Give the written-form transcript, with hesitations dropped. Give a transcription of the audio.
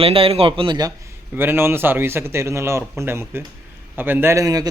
Complaint ആയാലും കുഴപ്പമൊന്നുമില്ല, ഇവരെന്നെ വന്ന് സർവീസൊക്കെ തരും എന്നുള്ള ഉറപ്പുണ്ട് നമുക്ക്. അപ്പോൾ എന്തായാലും നിങ്ങൾക്ക്.